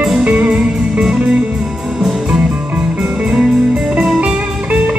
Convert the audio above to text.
(no speech)